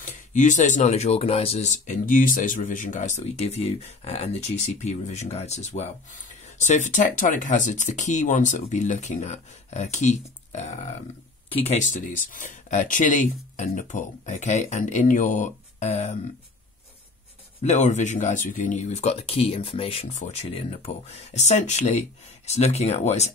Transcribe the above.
Use those knowledge organisers and use those revision guides that we give you and the GCP revision guides as well. So for tectonic hazards, the key ones that we'll be looking at, key case studies, Chile and Nepal, okay? And in your little revision guides we've given you, we've got the key information for Chile and Nepal. Essentially, it's looking at what is